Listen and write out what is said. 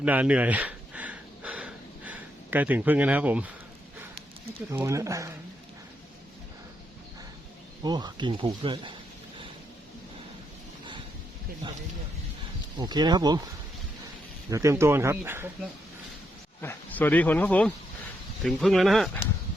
นานเหนื่อย ใกล้ถึงพึ่งกันนะครับผม โอ้นะ โอ้กิ่งผูกด้วย ขึ้นไปเรื่อย โอเคนะครับผม เดี๋ยวเตรียมตัวกันครับ ๆครบแล้ว สวัสดีคนครับผม ถึงพึ่งแล้วนะฮะ